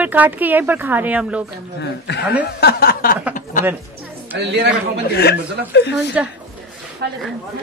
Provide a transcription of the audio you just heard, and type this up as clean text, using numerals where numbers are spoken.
काट के यहीं पर खा रहे हैं हम लोग। हुन्छ।